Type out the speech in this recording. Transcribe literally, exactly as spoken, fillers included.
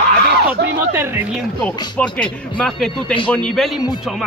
A esto, primo, te reviento, porque más que tú tengo nivel y mucho más.